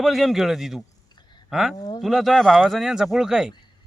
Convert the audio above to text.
Double game खेळती तू. हा, तुला तुझ्या भावाचा आणि यांचा पुळका आहे.